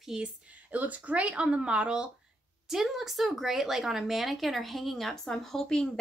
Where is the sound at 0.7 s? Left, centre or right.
Right.